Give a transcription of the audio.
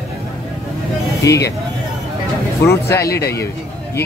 ठीक है, fruit salad है ये भी। ये।